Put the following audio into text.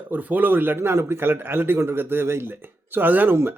ஒரு ஃபாலோவர் இல்லாட்டி நான் இப்படி அலட்டி கொண்டிருக்க தேவை இல்லை. ஸோ அதுதான் உண்மை.